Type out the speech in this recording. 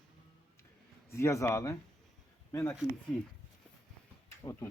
Зв'язали. Ми на кінці отут.